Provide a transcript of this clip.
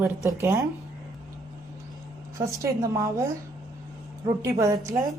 எடுத்திருக்கேன். ஃபஸ்ட்டு இந்த மாவை ரொட்டி பதத்தில்.